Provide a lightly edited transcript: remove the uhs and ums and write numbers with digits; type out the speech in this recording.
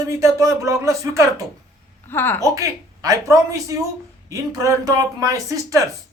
मी त्या तो ब्लॉगला स्वीकारतो. हा. Okay, I promise you in front of my sisters.